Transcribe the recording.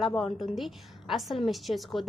బాగుంటుంది, అస్సలు మిస్ చేసుకోవద్దు.